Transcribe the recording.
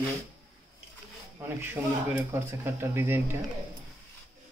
অনেক সুন্দর করে করছে খাটটার ডিজাইনটা।